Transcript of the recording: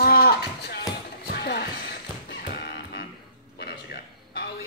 What else you got?